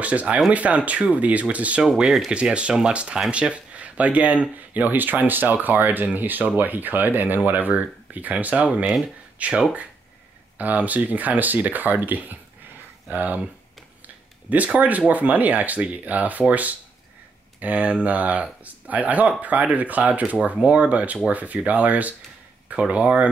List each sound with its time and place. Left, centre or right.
0.0 s speech: right
1.8 s speech: centre
2.3 s speech: centre